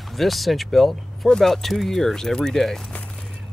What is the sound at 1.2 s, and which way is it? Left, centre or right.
Speech, centre.